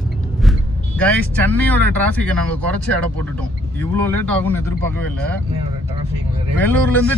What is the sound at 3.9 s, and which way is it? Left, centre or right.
Speech, centre.